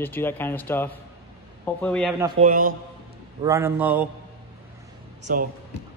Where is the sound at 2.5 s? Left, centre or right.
Right.